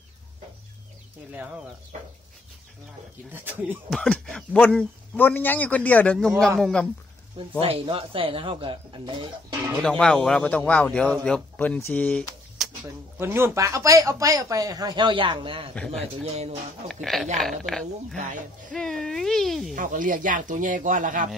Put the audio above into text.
เฮ็ดแล้วเฮาก็ลากกินแต่ตุ้ย บ่นอิหยังอยู่คนเดียวเด้อ งุมงำงุมงำ เพิ่นใส่เนาะ ใส่แล้วเฮาก็อันใด บ่ต้องเว้า เราบ่ต้องเว้า เดี๋ยวเพิ่นสิ เพิ่นโยนปลา เอาไป เอาไป เอาไป ให้เฮาย่างนะ ตัวน้อยตัวใหญ่เนาะ เฮาขึ้นไปย่างแล้วเพิ่นก็งุมปลา เฮาก็เรียกย่างตัวใหญ่ก่อนล่ะครับ